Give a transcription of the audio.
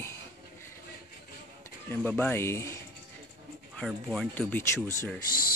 Yung babae are born to be choosers.